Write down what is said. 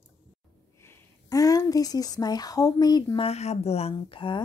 And this is my homemade Maja Blanca.